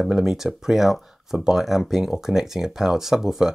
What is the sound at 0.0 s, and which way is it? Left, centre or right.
Speech, centre.